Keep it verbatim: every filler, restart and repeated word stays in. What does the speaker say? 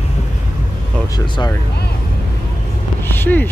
Oh shit, sorry. Sheesh.